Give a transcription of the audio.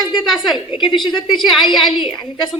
देत असेल, एके दिवशी जर त्याची आई आली आणि त्या.